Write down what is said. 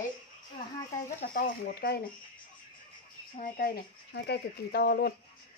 Đấy, là hai cây rất là to, một cây này, hai cây này, hai cây cực kỳ to luôn.